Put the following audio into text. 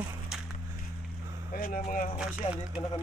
Ayan na mga kakosya, dito na kami.